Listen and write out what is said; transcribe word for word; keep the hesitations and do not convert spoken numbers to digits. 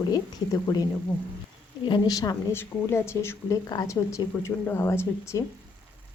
করে থেতো করে নেব। এখানে সামনে স্কুল আছে, স্কুলে কাজ হচ্ছে, প্রচণ্ড আওয়াজ হচ্ছে।